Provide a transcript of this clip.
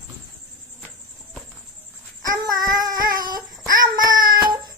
Amai, amai.